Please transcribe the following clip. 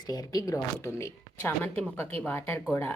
ఇయర్కి గ్రో అవుతుంది. చామంతి మొక్కకి వాటర్ కూడా.